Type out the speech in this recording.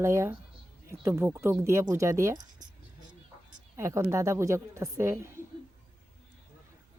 একটু ভোগ টোক দিয়ে পূজা দিয়ে এখন দাদা পূজা করতেছে।